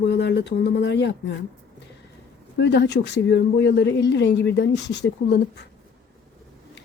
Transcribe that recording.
Boyalarla tonlamalar yapmıyorum. Böyle daha çok seviyorum. Boyaları 50 rengi birden üst üste kullanıp.